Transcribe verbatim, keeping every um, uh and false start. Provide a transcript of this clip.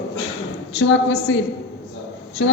Чулак Василь. Чулак.